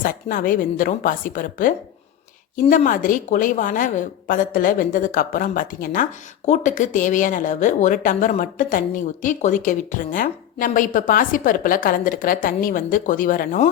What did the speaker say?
சட்னாவே வெந்துடும் பாசிப்பருப்பு. இந்த மாதிரி குலைவான பதத்தில் வெந்ததுக்கப்புறம் பார்த்திங்கன்னா கூட்டுக்கு தேவையான அளவு ஒரு டம்ளர் மட்டும் தண்ணி ஊற்றி கொதிக்க விட்டுருங்க. நம்ம இப்போ பாசிப்பருப்பில் கலந்துருக்கிற தண்ணி வந்து கொதி வரணும்.